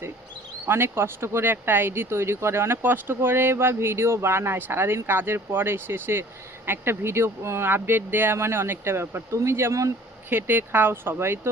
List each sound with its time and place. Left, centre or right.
0.7 s speech: right
10.2 s speech: right